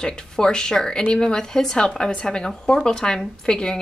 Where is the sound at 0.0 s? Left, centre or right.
Centre.